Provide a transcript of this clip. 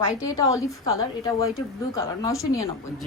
হোয়াইটে এটা olive colour, এটা হোয়াইটে blue colour, 999।